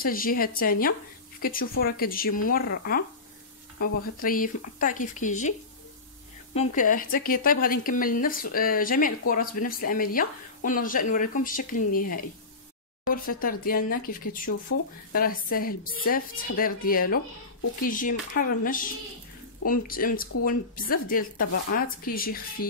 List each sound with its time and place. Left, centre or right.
0.0 s speech: left
6.5 s speech: centre